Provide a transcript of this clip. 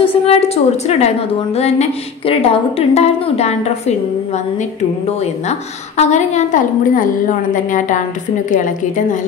ദിവസങ്ങളായിട്ട് ചൊറിച്ചിലുണ്ടായിരുന്നു. അതുകൊണ്ട് തന്നെ എനിക്കൊരു ഡൗട്ട് ഉണ്ടായിരുന്നു ഡാൻഡ്രഫ് വന്നിട്ടുണ്ടോ എന്ന്. അങ്ങനെ ഞാൻ തലമുടി നല്ലോണം തന്നെ ആ ഡാൻഡ്രഫിനൊക്കെ ഇളക്കിയിട്ട് നല്ല